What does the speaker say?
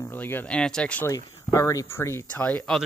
Really good, and it's actually already pretty tight. Other